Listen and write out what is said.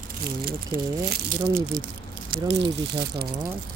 이렇게 누렁잎이 져서.